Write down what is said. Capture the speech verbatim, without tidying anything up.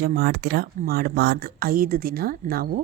ಮಾಡ್ತೀರಾ, ಮಾಡಬಾರ್ದು. ಐದು ದಿನ ನಾವು.